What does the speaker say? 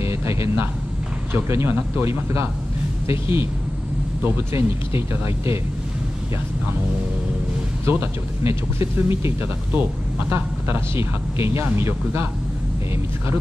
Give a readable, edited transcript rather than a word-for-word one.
大変な状況にはなっておりますが、ぜひ動物園に来ていただいて、象たちをですね、直接見ていただくと、また新しい発見や魅力が見つかる。